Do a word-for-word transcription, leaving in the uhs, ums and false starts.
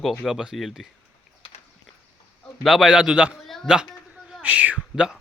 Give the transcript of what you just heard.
गा बस, येईल ती. जा बाय, जा तू, जा जा जा.